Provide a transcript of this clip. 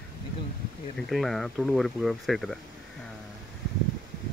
ಎಂಕಲ್ನ Tulu ಒರಿಪು website the.